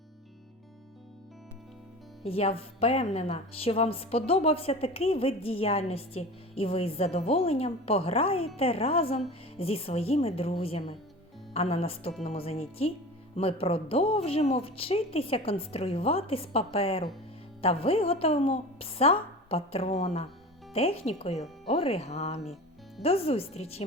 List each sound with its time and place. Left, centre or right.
2.2 s a woman's voice: left